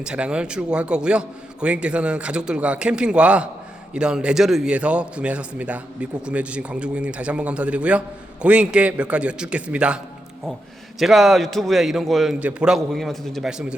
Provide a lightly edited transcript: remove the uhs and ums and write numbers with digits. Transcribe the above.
차량을 출고할 거고요. 고객님께서는 가족들과 캠핑과 이런 레저를 위해서 구매하셨습니다. 믿고 구매해주신 광주 고객님 다시 한번 감사드리고요. 고객님께 몇 가지 여쭙겠습니다. 제가 유튜브에 이런 걸 이제 보라고 고객님한테도 이제 말씀을